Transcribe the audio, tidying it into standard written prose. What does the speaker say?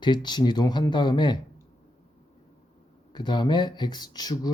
대칭 이동한 다음에 그 다음에 X축으로.